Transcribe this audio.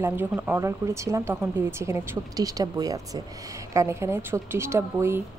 আমি যখন অর্ডার করেছিলাম তখন ভেবেছি এখানে 36টা বই আছে, কারণ এখানে 36টা বই।